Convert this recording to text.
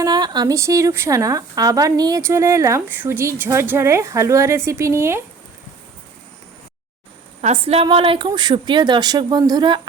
আমি সেই রূপসানা আবার নিয়ে চলে এলাম সুজির ঝরঝরে হালুয়া রেসিপি নিয়ে। আসসালামু আলাইকুম সুপ্রিয় দর্শক বন্ধুরা,